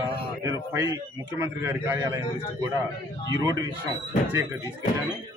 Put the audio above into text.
నేను పై ముఖ్యమంత్రి గారి కార్యాలయం దృష్టికి కూడా ఈ రోడ్డు విషయం ప్రత్యేకంగా తీసుకెళ్ళాను.